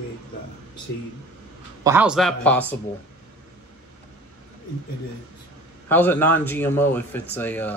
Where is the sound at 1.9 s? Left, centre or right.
Centre.